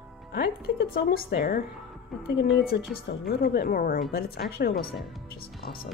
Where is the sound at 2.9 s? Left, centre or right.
Left.